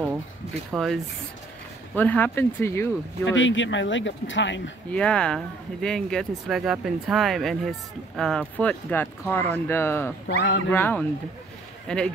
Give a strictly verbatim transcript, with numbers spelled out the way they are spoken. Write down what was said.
Because what happened to you? You I didn't get my leg up in time. Yeah, he didn't get his leg up in time, and his uh, foot got caught on the ground, ground. And it